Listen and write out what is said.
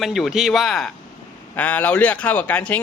มันอยู่ที่ว่า เราเลือกเข้ากับการใช้